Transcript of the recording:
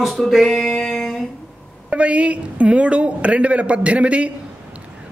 23/2018.